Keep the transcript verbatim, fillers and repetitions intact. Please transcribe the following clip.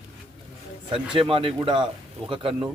సంక్షేమాన్ని కూడా ఒక కన్ను.